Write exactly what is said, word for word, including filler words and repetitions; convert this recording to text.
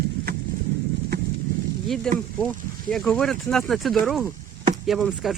Їдемо по, як говорять, у нас на цю дорогу, я вам скажу.